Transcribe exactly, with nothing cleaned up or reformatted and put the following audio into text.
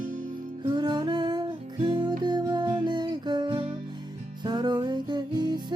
그러나 그대와 내가 서로에게 이.